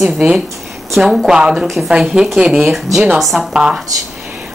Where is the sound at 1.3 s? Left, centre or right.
Centre.